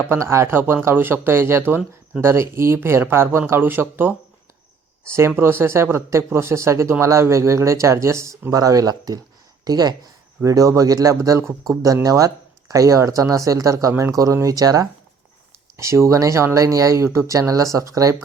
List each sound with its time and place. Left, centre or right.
0.2 s speech: right
5.4 s speech: right
10.4 s speech: right
15.8 s speech: right